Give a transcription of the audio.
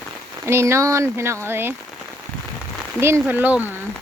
อันนี้นอนพี่น้องเอ้ย ดินเพิ่นล่ม